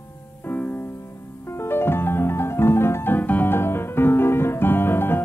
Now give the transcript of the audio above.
(no speech)